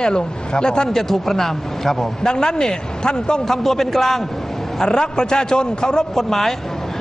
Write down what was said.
ลง และท่านจะถูกประณาม ครับผม ดังนั้นเนี่ยท่านต้องทำตัวเป็นกลาง รักประชาชนเคารพกฎหมาย